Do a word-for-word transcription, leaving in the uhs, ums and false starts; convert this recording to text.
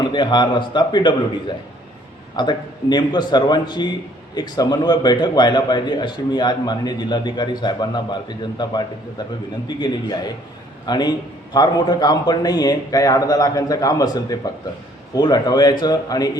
म्हणते हा रस्ता पी डब्ल्यू डीचा आहे. आता नेमकं सर्वांची एक समन्वय बैठक व्हायला पाहिजे, अशी मी आज माननीय जिल्हाधिकारी साहेबांना भारतीय जनता पार्टीच्या तर्फे विनंती केलेली आहे. आणि फार मोठं काम पण नाही आहे, काही आठ दहा लाखांचं काम असेल ते, फक्त पोल हटवायचं आणि.